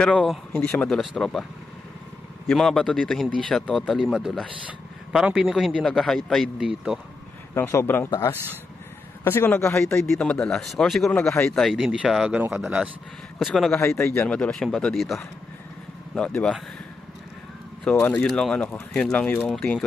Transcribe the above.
Pero hindi siya madulas, tropa. Yung mga bato dito, hindi siya totally madulas. Parang feeling ko hindi nag-high tide dito ng sobrang taas. Kasi kung nag-high tide dito madalas, or siguro nag-high tide, hindi siya ganun kadalas. Kasi kung nag-high tide dyan, madulas yung bato dito. No, di ba? So ano, yun lang ano ko, yun lang yung tingin ko.